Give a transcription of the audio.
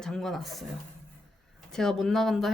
잠가놨어요. 제가 못 나간다.